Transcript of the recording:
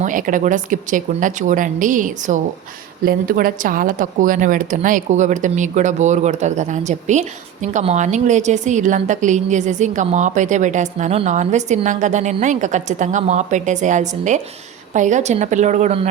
ఎక్కడ కూడా స్కిప్ చేయకుండా చూడండి. సో లెంత్ కూడా చాలా తక్కువగానే పెడుతున్నా, ఎక్కువగా పెడితే మీకు కూడా బోర్ కొడుతుంది కదా అని చెప్పి. ఇంకా మార్నింగ్ లేచేసి ఇల్లంతా క్లీన్ చేసేసి ఇంకా మాప్ అయితే పెట్టేస్తున్నాను. నాన్ వెజ్ తిన్నాం కదా నిన్న, ఇంకా ఖచ్చితంగా మాప్ పెట్టేసేయాల్సిందే. పైగా చిన్నపిల్లోడు కూడా ఉన్నాడు.